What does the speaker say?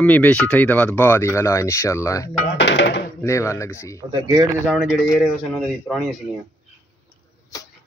کمی بیشی تھئی تاں وت بعد ہی ولا انشاءاللہ لیول لڳسی۔ اتھے گیٹ دے سامݨے جیڑھے ایرے ہوسن، انہاں دی پراݨیاں سیڑھیاں۔